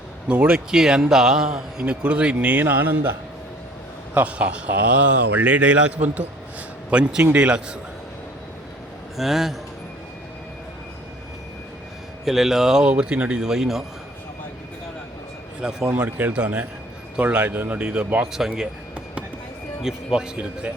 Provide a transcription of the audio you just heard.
ನೋಡೋಕ್ಕೆ ಅಂದ, ಇನ್ನು ಕುಡಿದ್ರೆ ಇನ್ನೇನು ಆನಂದ. ಹಾ ಹಾ ಹಾ, ಒಳ್ಳೆ ಡೈಲಾಗ್ಸ್ ಬಂತು, ಪಂಚಿಂಗ್ ಡೈಲಾಗ್ಸ್. ಹಾಂ, ಎಲ್ಲೆಲ್ಲ ಹೋಗ್ಬರ್ತೀನಿ ನೋಡಿ. ಇದು ವೈನು ಎಲ್ಲ ಫೋನ್ ಮಾಡಿ ಕೇಳ್ತಾನೆ. ತೊಳ್ಳ ಇದು ನೋಡಿ, ಇದು ಬಾಕ್ಸ್ ಹಂಗೆ ಗಿಫ್ಟ್ ಬಾಕ್ಸ್ ಇರುತ್ತೆ.